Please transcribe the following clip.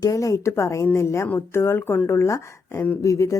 Detail ആയിട്ട് പറയുന്നില്ല. മുത്തുകൾ കൊണ്ടുള്ള വിവിധ